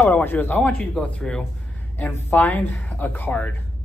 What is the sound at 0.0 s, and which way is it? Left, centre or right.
Speech, centre.